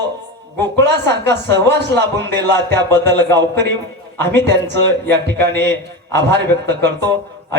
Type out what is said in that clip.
गोकुळासारखा सहवास लाभून दिला, त्याबद्दल गावकरी आम्ही त्यांचं या ठिकाणी आभार व्यक्त करतो.